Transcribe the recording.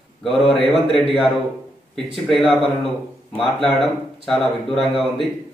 గౌరవ రేవంత్ రెడ్డి గారు పిచ్చి ప్రేలాపనలు మాట్లాడడం చాలా విడ్డూరంగా ఉంది.